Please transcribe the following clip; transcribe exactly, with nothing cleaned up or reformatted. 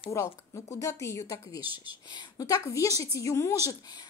Уралка, ну куда ты ее так вешаешь? Ну так вешать ее может.